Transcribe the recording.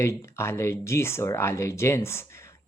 Allergies or allergens.